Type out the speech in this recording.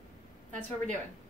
That's what we're doing.